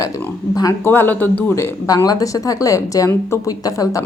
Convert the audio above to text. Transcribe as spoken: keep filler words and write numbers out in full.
দিব। ভাগ্য ভালো তো দূরে, বাংলাদেশে থাকলে জ্যান্ত পুইতা ফেলতাম।